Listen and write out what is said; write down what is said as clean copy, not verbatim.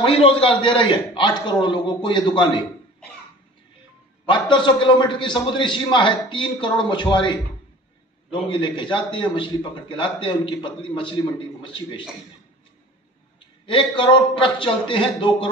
वही रोजगार दे रही है 8 करोड़ लोगों को ये दुकानें। 7200 किलोमीटर की समुद्री सीमा है, 3 करोड़ मछुआरे डोंगी लेके जाते हैं, मछली पकड़ के लाते हैं, उनकी पत्नी मछली मंडी में मच्छी बेचती है। 1 करोड़ ट्रक चलते हैं, 2 करोड़।